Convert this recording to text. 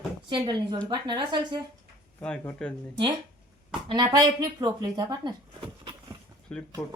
સેન્ડલની જોડી પાર્ટનર અસલ છે. કાંઈ ઘટે જ નહીં. હે, અને આ ભાઈએ ફ્લિપ ફ્લોપ લીધા પાર્ટનર. ફ્લિપ.